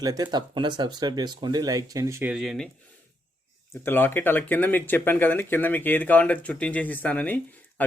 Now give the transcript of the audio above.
అయితే తప్పకుండా సబ్స్క్రైబ్ చేసుకోండి, లైక్ చేయండి, షేర్ చేయండి. విత్ లాకెట్ అలా కింద మీకు చెప్పాను కదండి, కింద మీకు ఏది కావాలంటే అది చుట్టించేసి ఇస్తానని.